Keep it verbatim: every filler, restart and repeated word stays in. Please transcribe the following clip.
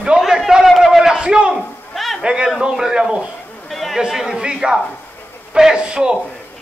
¿Dónde está la revelación? En el nombre de Amós, que significa peso.